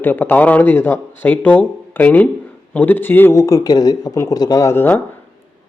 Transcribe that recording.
அப்போ தவறானது இதுதான். சைட்டோகைனின் முதிர்ச்சியை ஊக்குவிக்கிறது அப்படின்னு கொடுத்துருக்காங்க, அதுதான்.